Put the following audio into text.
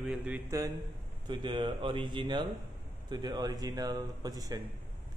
Will return to the original position.